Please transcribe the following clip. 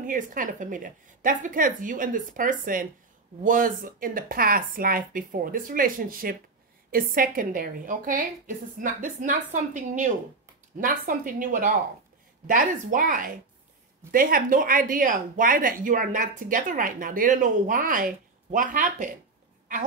Here is kind of familiar. That's because you and this person was in the past life before. This relationship is secondary, okay? This is not something new. Not something new at all. That is why they have no idea why that you are not together right now. They don't know why, what happened. I